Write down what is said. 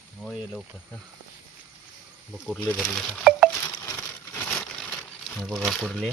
हो, ये लवकर. बघ, कुर्ले भरले. हे बघा कुर्ले.